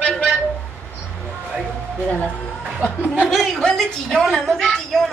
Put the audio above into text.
Mírala. Igual de chillona, no sea chillona.